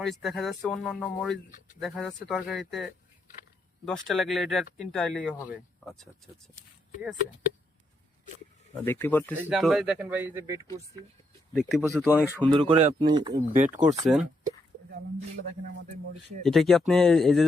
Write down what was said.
মরিচ দেখা যাচ্ছে, অন্য অন্য মরিচ দেখা যাচ্ছে তরকারিতে 10টা লাগলে এটার 3টা এলেই হবে। আচ্ছা আচ্ছা আচ্ছা, ঠিক আছে। দেখতে পারতেছি তো, দেখেন ভাই, এই যে বেড করছি, দেখতে পাচ্ছি তো অনেক সুন্দর করে আপনি বেড করছেন। আলহামদুলিল্লাহ, দেখেন আমাদের মরিচে। এটা কি আপনি এই যে